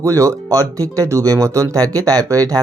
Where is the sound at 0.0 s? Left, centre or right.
Right.